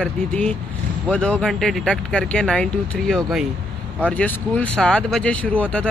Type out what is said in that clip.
करती थी वो 2 घंटे डिडक्ट करके 9 to 3 हो गई। और जो स्कूल 7 बजे शुरू होता था।